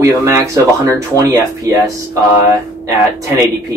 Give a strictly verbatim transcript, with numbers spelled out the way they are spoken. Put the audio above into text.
We have a max of one hundred twenty F P S uh, at ten eighty p.